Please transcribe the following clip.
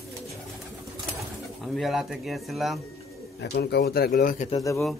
আমি বেড়াতে গিয়েছিলাম, এখন কবুতরগুলোকে খেতে দেবো।